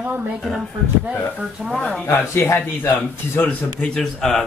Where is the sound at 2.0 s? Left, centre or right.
Left.